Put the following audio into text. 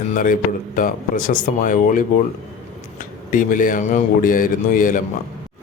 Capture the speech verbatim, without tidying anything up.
എന്നറിയപ്പെട്ട പ്രശസ്തമായ വോളിബോൾ ടീമിലെ അംഗം കൂടിയായിരുന്നു ഏലമ്മ.